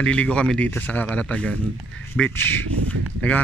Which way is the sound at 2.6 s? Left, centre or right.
Right.